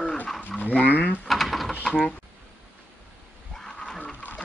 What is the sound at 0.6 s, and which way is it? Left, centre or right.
Speech, left.